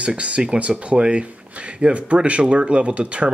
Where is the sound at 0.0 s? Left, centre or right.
Right.